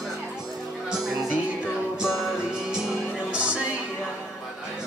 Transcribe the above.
Nandito pa rin ang saya.